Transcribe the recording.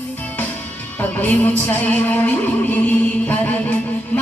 Paglimot sa iyo, hindi pa rin.